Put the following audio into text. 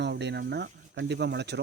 அப்படின்னம்னா கண்டிப்பாக முளைச்சிரும்.